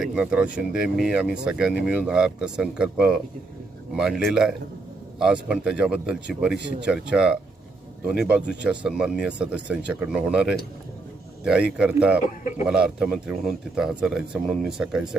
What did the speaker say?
एकनाथराव शिंदे, मी, आम्ही सगळ्यांनी मिळून हा अर्थसंकल्प मांडलेला आहे. आज पण त्याच्याबद्दलची बरीचशी चर्चा दोन्ही बाजूच्या सन्माननीय सदस्यांच्याकडनं होणार आहे. त्याही करता मला अर्थमंत्री म्हणून तिथं हजर राहायचं म्हणून मी सकाळी.